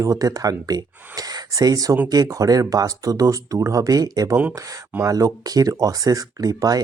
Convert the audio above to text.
হতে থাকবে। সেই সঙ্গে ঘরের বাস্তুদোষ দূর হবে এবং মা লক্ষ্মীর অশেষ কৃপায়।